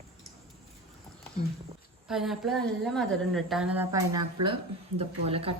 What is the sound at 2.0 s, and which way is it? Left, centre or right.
A woman's voice, centre.